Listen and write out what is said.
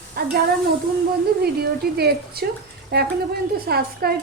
আর যারা নতুন বন্ধু ভিডিওটি দেখছো, এখনও পর্যন্ত সাবস্ক্রাইব